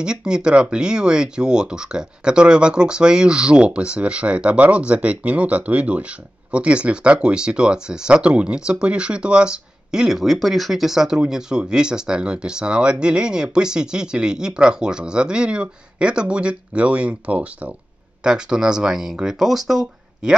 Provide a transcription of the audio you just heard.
Сидит неторопливая тетушка, которая вокруг своей жопы совершает оборот за 5 минут, а то и дольше. Вот если в такой ситуации сотрудница порешит вас, или вы порешите сотрудницу, весь остальной персонал отделения, посетителей и прохожих за дверью, это будет going postal. Так что название игры Postal я